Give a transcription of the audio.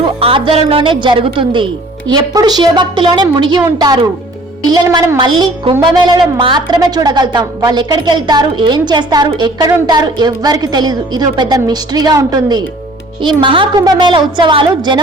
ఆధ్వర్యంలోనే జరుగుతుంది. ఎప్పుడు శివభక్తిలోనే మునిగి ఉంటారు. వీళ్ళని మనం మళ్ళీ కుంభమేళలో మాత్రమే చూడగలుగుతాం. వాళ్ళు ఎక్కడికి వెళ్తారు, ఏం చేస్తారు, ఎక్కడుంటారు ఎవ్వరికి తెలీదు. ఇది ఒక పెద్ద మిస్టరీగా ఉంటుంది. ఈ మహాకుంభమేళ ఉత్సవాలు.